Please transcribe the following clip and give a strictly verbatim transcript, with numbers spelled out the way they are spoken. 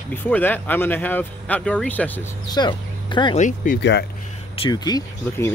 Before that, I'm gonna have outdoor recesses. So currently we've got Tuki looking at